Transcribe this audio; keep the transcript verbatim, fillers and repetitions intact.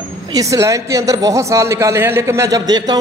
इस लाइन के अंदर बहुत साल निकाले हैं, लेकिन मैं जब देखता हूँ।